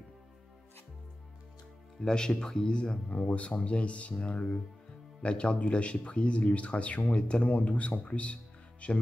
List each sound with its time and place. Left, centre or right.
2.0 s speech: centre
3.1 s speech: left
7.4 s speech: left